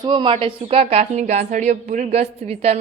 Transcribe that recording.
પશુઓ માટે સૂકા ઘાસની ગાંસડીઓ પૂરગ્રસ્ત વિસ્તારમાં.